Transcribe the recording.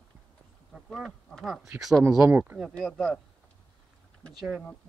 Что такое? Ага. Фиксанный замок. Нет, я, да, нечаянно.